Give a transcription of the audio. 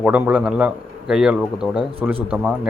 உடம்புல நல்லா கையால் ஊக்கத்தோட சுழி சுத்தமாக.